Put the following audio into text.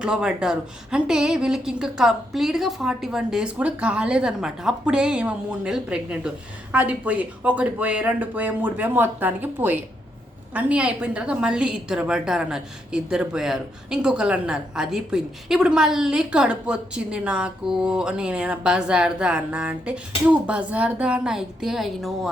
పడ్డారు. అంటే వీళ్ళకి ఇంకా కంప్లీట్గా 41 డేస్ కూడా కాలేదనమాట. అప్పుడే ఏమో 3 నెలలు ప్రెగ్నెంట్. అది పోయి ఒకటి పోయి, రెండు పోయి, మూడు పోయి, మొత్తానికి పోయి అన్నీ అయిపోయిన తర్వాత మళ్ళీ ఇద్దరు పడ్డారన్నారు, ఇద్దరు పోయారు. ఇంకొకరు అన్నారు, అది పోయింది. ఇప్పుడు మళ్ళీ కడుపు వచ్చింది నాకు. నేనైనా బజార్దా అన్నా అంటే, నువ్వు బజార్దా అన్న అయితే అయినో.